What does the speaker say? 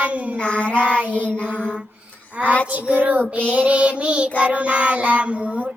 నారాయణ. ఆ చిగురు పేరేమి కరుణాల మూర్తి.